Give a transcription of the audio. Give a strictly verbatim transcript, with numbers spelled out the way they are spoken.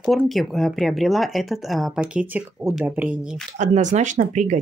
Кормки приобрела этот пакетик удобрений. Однозначно пригодится.